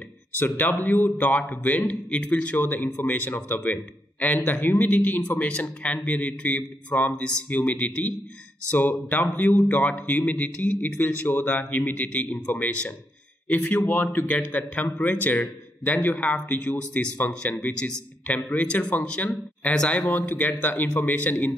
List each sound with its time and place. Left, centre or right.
0.4 s a man's voice: left